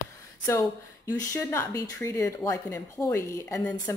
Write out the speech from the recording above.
So you should not be treated like an employee and then